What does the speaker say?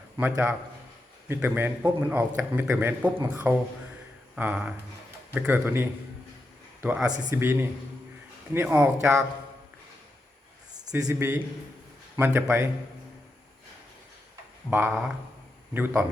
มาจากมิเตอร์ main ปุ๊บมันออกจากมิเตอร์ main ปุ๊บมันเข้า เบรกเกอร์ตัวนี้ ตัว RCCB นี่ ทีนี้ออกจาก CCB มันจะไป bar neutral.